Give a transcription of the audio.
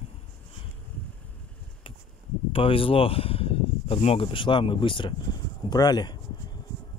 Повезло, подмога пришла, мы быстро убрали.